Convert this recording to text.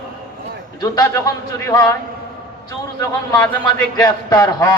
জুতা যখন চুরি হয়, চোর যখন মাঝে মাঝে গ্রেফতার হয়।